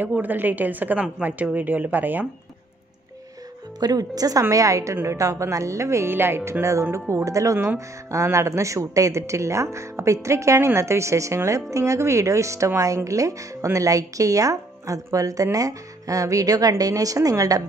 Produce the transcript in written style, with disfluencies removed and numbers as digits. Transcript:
കൂടുതൽ ഡീറ്റെയിൽസൊക്കെ നമുക്ക് മറ്റു വീഡിയോയിൽ പറയാം. ഒരു ഉച്ച സമയമായിട്ടുണ്ട് കേട്ടോ. അപ്പോൾ നല്ല വെയിലായിട്ടുണ്ട്. അതുകൊണ്ട് കൂടുതലൊന്നും നടന്ന് ഷൂട്ട് ചെയ്തിട്ടില്ല. അപ്പോൾ ഇത്രയൊക്കെയാണ് ഇന്നത്തെ വിശേഷങ്ങൾ. നിങ്ങൾക്ക് വീഡിയോ ഇഷ്ടമായെങ്കിൽ ഒന്ന് ലൈക്ക് ചെയ്യുക. അതുപോലെ തന്നെ വീഡിയോ കണ്ടതിന് ശേഷം നിങ്ങളുടെ